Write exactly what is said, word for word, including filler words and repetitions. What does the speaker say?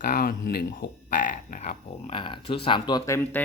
เก้าหนึ่งหกแปด นะครับผมอ่าชุด สาม ตัวเต็ม